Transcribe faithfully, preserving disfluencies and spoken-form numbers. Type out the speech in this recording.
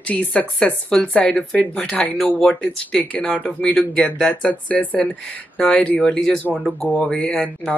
Successful side of it, but I know what it's taken out of me to get that success, and now I really just want to go away. And now